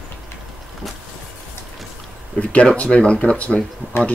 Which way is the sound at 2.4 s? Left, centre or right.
Left.